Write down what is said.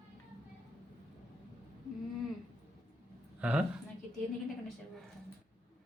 ఆహా. నాకు ఇది దేనికంటే కొంచెం.